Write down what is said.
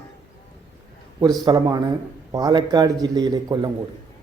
ഒരു സ്ഥലമാണ് പാലക്കാട് ജില്ലയിലെ കൊല്ലങ്കോട്.